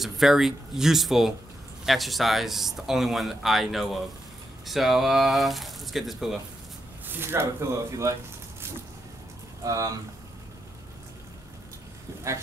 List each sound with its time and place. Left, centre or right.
0.0 s speech: centre
7.1 s speech: right
7.9 s a sound: right
9.6 s speech: right